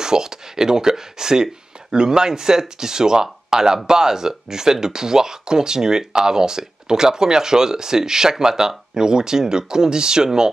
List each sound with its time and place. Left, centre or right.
0.0 s speech: right